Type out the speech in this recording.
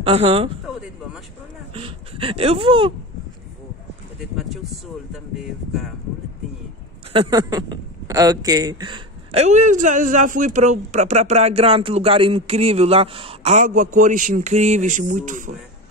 Aham. Então, vou ter mais para lá. Eu vou. Vou ter tomar teu sol também, ficar mulatinha. Ok. Eu já fui para Grande, lugar incrível lá. Água, cores incríveis, muito Azul, né?